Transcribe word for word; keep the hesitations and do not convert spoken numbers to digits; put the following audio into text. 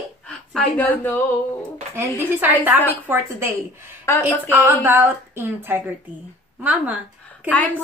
I don't know. And this is our I topic for today. It's Uh, okay. all about integrity. Mama, can you I'm